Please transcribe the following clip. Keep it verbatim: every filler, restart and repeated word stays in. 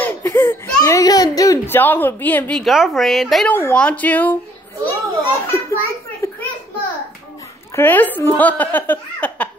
You're gonna do jog with B and B girlfriend. They don't want you. You guys have fun for Christmas. Christmas.